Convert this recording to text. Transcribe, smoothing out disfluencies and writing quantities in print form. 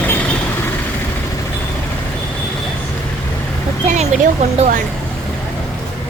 അച്ഛൻ എവിടെയോ കൊണ്ടുപോവാണ്.